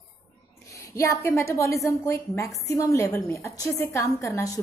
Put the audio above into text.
ये आपके मेटाबॉलिज्म को एक मैक्सिमम लेवल में अच्छे से काम करना शुरू।